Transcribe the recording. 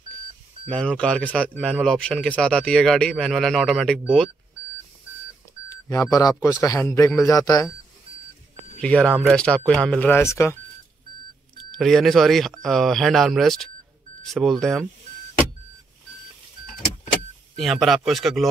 Manual car के साथ, manual option के साथ आती है गाड़ी, manual and automatic both. यहाँ पर आपको इसका हैंड ब्रेक मिल जाता है। Rear arm rest आपको यहाँ मिल रहा है इसका, रियर नहीं sorry hand arm rest इसे बोलते हैं हम। यहाँ पर आपको इसका ग्लो।